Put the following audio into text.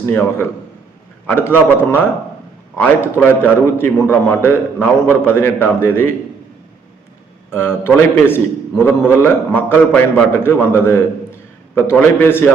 அவர்கள். அடுத்ததாக பார்த்தோம்னா 1963ஆம் ஆண்டு நவம்பர் 18ஆம் தேதி தொலைபேசி முதன் முதல்ல மக்கள் பயன்பாட்டுக்கு வந்தது. இப்போ தொலைபேசி.